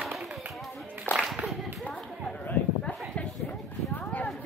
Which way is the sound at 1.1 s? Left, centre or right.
Left.